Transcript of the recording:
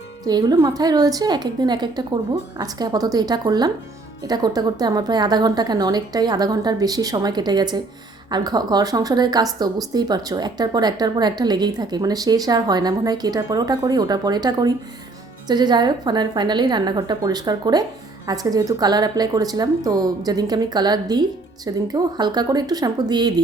তো এগুলো মাথায় রয়েছে, এক একদিন এক একটা করবো। আজকে আপাতত এটা করলাম। এটা করতে করতে আমার প্রায় আধা ঘন্টা কেন, অনেকটাই আধা ঘন্টার বেশি সময় কেটে গেছে। আর ঘর সংসারের কাজ তো বুঝতেই পারছো, একটার পর একটার পর একটা লেগেই থাকে, মানে শেষ আর হয় না। মনে হয় কি এটার পর ওটা করি, ওটার পর এটা করি। তো যে যাই হোক, ফাইনালি রান্নাঘরটা পরিষ্কার করে আজকে যেহেতু কালার অ্যাপ্লাই করেছিলাম, তো যেদিনকে আমি কালার দিই সেদিনকেও হালকা করে একটু শ্যাম্পু দিয়েই দিই।